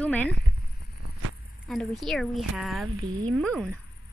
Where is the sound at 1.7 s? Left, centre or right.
Centre.